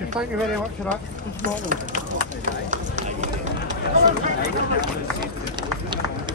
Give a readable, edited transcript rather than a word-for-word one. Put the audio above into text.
Thank you very much for that. Scotland.